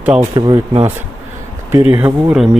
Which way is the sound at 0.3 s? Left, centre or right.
Centre.